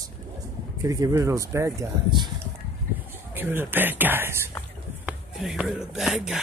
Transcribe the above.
Gotta get rid of those bad guys. Get rid of the bad guys. Gotta get rid of the bad guys.